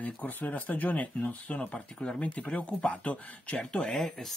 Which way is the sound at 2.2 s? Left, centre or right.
Left.